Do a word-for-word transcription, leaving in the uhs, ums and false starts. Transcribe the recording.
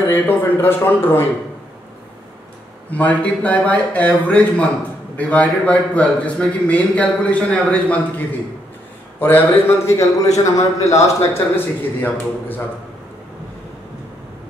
Rate of interest on drawing multiply by average month divided by twelve, जिसमें कि main calculation average month की थी और average month की कैलकुलेशन हमने अपने लास्ट लेक्चर में सीखी थी आप लोगों के साथ।